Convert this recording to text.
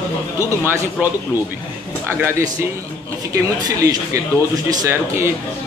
Tudo mais em prol do clube. Agradeci e fiquei muito feliz, porque todos disseram que